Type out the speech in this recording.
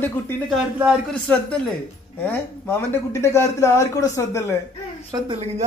കുട്ടീന്റെ കാര്യത്തിൽ ആർക്കും ഒരു ശ്രദ്ധല്ലേ? മാമന്റെ കുട്ടീന്റെ കാര്യത്തിൽ ആർക്കും കൂടെ ശ്രദ്ധല്ലേ? ശ്രദ്ധ ഇല്ലെങ്കിൽ.